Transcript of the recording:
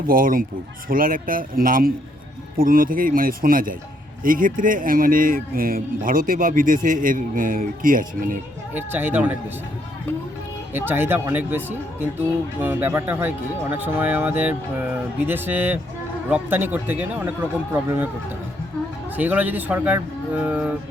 বহরমপুর শোলার একটা নাম পুরনো থেকেই মানে শোনা যায়। এই ক্ষেত্রে মানে ভারতে বা বিদেশে এর কি আছে মানে? এর চাহিদা অনেক বেশি, এর চাহিদা অনেক বেশি। কিন্তু ব্যাপারটা হয় কি, অনেক সময় আমাদের বিদেশে রপ্তানি করতে গেলে অনেক রকম প্রবলেমে পড়তে হয়। সেইগুলো যদি সরকার